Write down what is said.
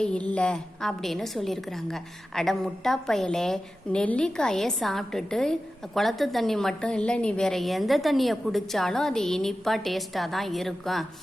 இல்லை அப்படின்னு சொல்லியிருக்கிறாங்க. அட முட்டா பயலே, நெல்லிக்காயை சாப்பிட்டுட்டு குளத்து தண்ணி மட்டும் இல்லை, நீ வேறு எந்த தண்ணியை குடித்தாலும் அது இனிப்பாக டேஸ்ட்டாக தான் இருக்கும்.